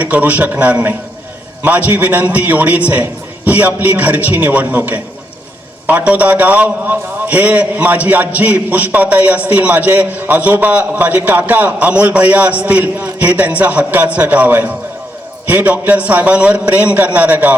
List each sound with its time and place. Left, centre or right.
0.0 s a man's voice: centre